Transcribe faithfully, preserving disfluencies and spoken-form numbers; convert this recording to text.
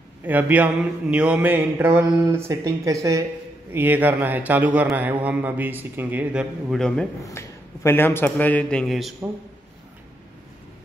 अभी हम नियो में इंटरवल सेटिंग कैसे ये करना है, चालू करना है, वो हम अभी सीखेंगे इधर वीडियो में। पहले हम सप्लाई देंगे इसको।